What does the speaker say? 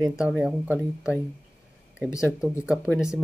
Taon ni akong kalipay. Kay bisag to gikapoy na si.